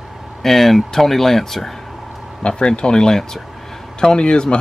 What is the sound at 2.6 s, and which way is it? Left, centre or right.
Speech, left.